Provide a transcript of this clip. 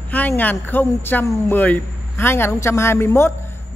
2010 2021.